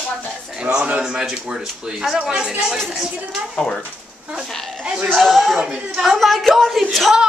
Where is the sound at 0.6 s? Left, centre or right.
Right.